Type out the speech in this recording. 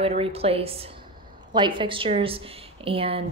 Would replace light fixtures and